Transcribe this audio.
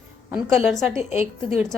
आणि कलरसाठी 1 ते 1.5.